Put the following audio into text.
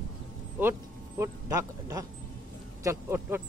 उठ उठ, ढक ढक, चल उठ उठ।